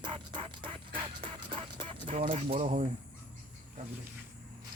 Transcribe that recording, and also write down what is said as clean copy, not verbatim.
এটা অনেক বড় হবে।